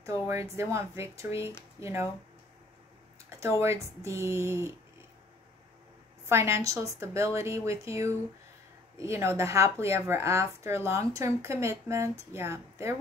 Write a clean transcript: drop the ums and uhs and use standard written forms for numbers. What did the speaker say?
Towards, they want victory, you know, towards the financial stability with you, you know, the happily ever after, long-term commitment. Yeah,